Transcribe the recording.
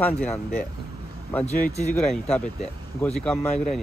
3時なんで、まあ、11時ぐらいに食べて、5時間前ぐらいに。